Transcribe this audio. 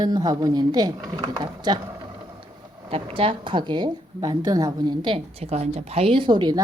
화분인데 이렇게 납작하게 만든 화분인데 제가 이제 바이솔이나.